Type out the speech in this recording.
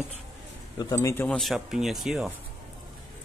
Eu também tenho uma chapinha aqui, ó.